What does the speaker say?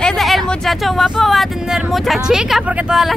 El muchacho guapo va a tener muchas chicas porque todas las